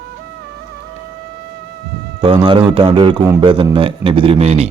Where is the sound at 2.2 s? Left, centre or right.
Right.